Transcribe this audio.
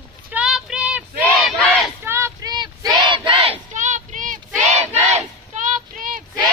Stop rape! Save girls! Stop rape! Save girls! Stop rape! Save girls! Stop rape!